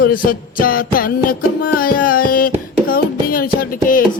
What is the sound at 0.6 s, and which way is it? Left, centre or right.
Music, left.